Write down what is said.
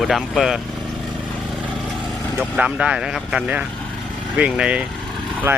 Dumper ยก dump ได้นะครับคันนี้ วิ่งใน ไร่